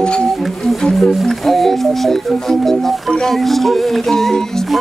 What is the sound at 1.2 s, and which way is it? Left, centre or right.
Music, centre.